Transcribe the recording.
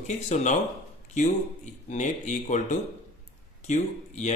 Okay, so now Q net equal to QNE.